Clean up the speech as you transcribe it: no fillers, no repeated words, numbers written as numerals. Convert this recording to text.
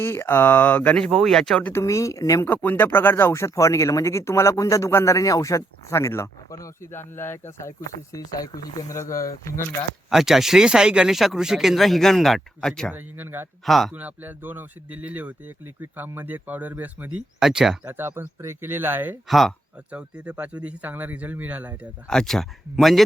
गणेश भाऊ, याच्यावरती तुम्ही नेमकं कोणत्या प्रकारचं औषध फवारणी केलं, म्हणजे की तुम्हाला कोणत्या दुकानदाराने औषध सांगितलं? आपण औषध आणलं आहे का साई कृषी, श्री साई कृषी केंद्र हिंगणघाट. अच्छा, श्री साई गणेशा कृषी केंद्र, हिंगणघाट. कृषी केंद्र हिंगणघाट. तिथून आपल्याला दोन औषध दिलेले होते, एक लिक्विड फॉर्म मध्ये, एक पावडर बेस मध्ये. त्याचा आपण स्प्रे केलेला आहे. चौथी ते पाचव्या दिवशी चांगला रिझल्ट मिळाला आहे त्याचा. अच्छा, म्हणजे.